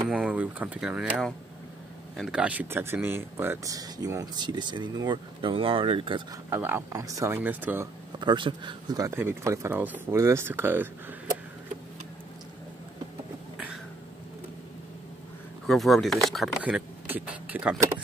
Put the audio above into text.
One we come picking up now, and the guy should text me, but you won't see this anymore, no longer, because I'm selling this to a person who's gonna pay me $25 for this, because whoever does this carpet cleaner can come pick this.